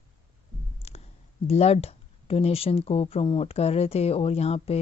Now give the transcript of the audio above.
Blood donation को promote कर रहे थे और यहाँ पे।